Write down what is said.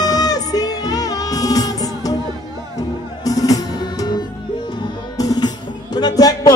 Yes, yes. We not take.